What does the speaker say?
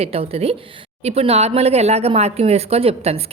Set అవుతుంది. ఇప్పుడు నార్మల్గా ఎలాగ మార్కింగ్ వేసుకోవాలో చెప్తాను.